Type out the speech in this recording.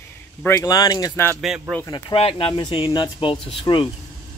Brake lining is not bent, broken, or cracked, not missing any nuts, bolts, or screws.